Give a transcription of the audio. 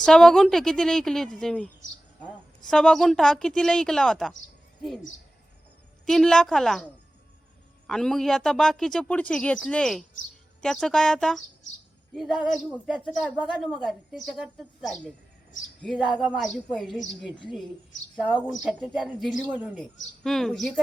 1.25 गुंठे कितीला इकली होती तुम्ही? हा? 1.25 गुंठा कितीला इकला होता? 3. 3 लाखाला. आणि मग हे आता बाकीचे पुढचे घेतले, त्याचं काय आता? ती जागा की मग त्याचं काय बघा ना, मग आता त्याच्याकरताच चालले. ही जागा माझी पहिलीच घेतली 1.25 गुंठ्यात, त्याने दिली म्हणून आहे. मग ही.